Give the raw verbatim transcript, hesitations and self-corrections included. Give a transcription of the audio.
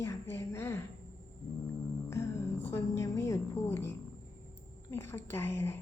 ยบเลยแม่ เออ คนยังไม่หยุดพูดอีก ไม่เข้าใจเลย